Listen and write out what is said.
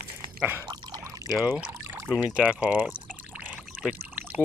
อ่ะ เดี๋ยวลุงนินจาขอ ไปกู้